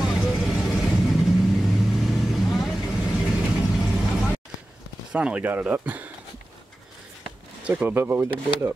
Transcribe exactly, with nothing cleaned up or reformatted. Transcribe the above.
Finally got it up. Took a little bit, but we did get it up.